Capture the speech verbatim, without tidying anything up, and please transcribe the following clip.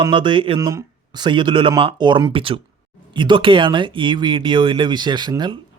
വന്നത് എന്നും സയ്യിദുൽ ഉലമ ഓർമ്മിപ്പിച്ചു. ഇതൊക്കെയാണ് ഈ വീഡിയോയിലെ വിശേഷങ്ങൾ.